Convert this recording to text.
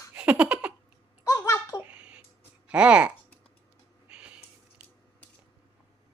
Huh.